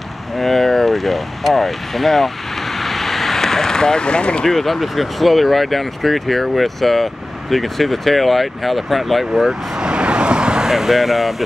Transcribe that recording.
There we go. All right, so now that's back. What I'm going to do is I'm just going to slowly ride down the street here with, so you can see the tail light and how the front light works. And then I'm just